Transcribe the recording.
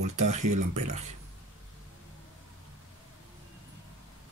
Voltaje, el amperaje.